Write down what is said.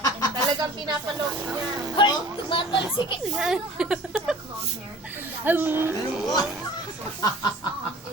Talagang pinapaloob niya. Hoy, tumatalsik.